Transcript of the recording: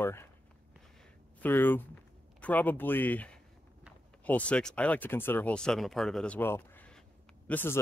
Through probably hole 6. I like to consider hole 7 a part of it as well. This is